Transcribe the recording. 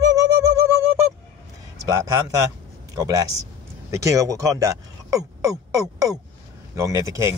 It's Black Panther. God bless. The King of Wakanda. Oh, oh, oh, oh. Long live the king.